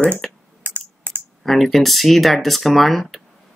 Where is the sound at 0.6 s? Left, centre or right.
Right.